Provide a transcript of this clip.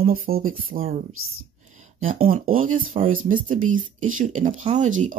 Homophobic slurs. Now, on August 1st, MrBeast issued an apology.